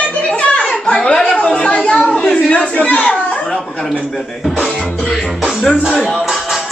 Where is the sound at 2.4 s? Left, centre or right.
Left.